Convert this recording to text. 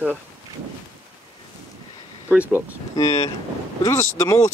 Breeze blocks. Yeah. But the more